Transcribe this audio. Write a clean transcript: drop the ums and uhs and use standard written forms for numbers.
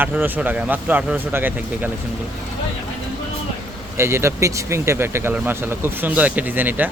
1800 টাকায়, মাত্র 1800 টাকায় থাকবে কালেকশনগুলো। এই যেটা পিচ পিঙ্ক টাইপের একটা কালার, মাশাআল্লাহ খুব সুন্দর একটা ডিজাইন এটা।